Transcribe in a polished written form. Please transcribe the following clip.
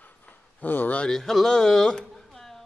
Alrighty, hello.